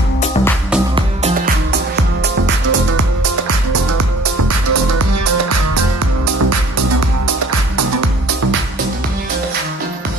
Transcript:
(no speech)